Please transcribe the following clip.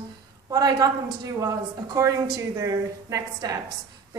What I got them to do was, according to their next steps,